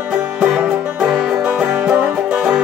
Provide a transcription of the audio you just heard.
(no speech)